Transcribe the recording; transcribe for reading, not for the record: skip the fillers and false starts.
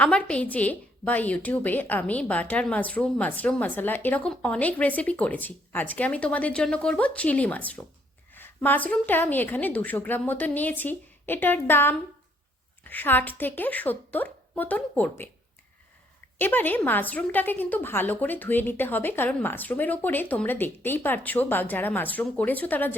আমার পেজে বা ইউটিউবে আমি butter mushroom, mushroom মশলা এরকম অনেক রেসিপি করেছি। আজকে আমি তোমাদের জন্য করব চিলি মাশরুম। মাশরুমটা আমি এখানে 200 গ্রাম মতো নিয়েছি। এটার দাম 60 থেকে 70 মতন পড়বে। এবারে মাশরুমটাকে কিন্তু ভালো করে ধুয়ে নিতে হবে, কারণ মাশরুমের ওপরে তোমরা দেখতেই পারছো বা যারা মাশরুম করেছো তারা।